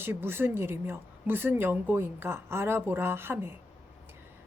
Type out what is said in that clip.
무슨 일이며 무슨 연고인가 알아보라 하매.